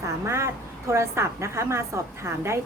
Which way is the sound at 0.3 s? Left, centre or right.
Right.